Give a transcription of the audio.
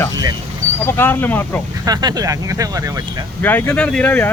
അപ്പൊ കാറിൽ മാത്രം? അല്ല, അങ്ങനെ പറയാൻ പറ്റില്ല. ബൈക്കിൽ തീരെ.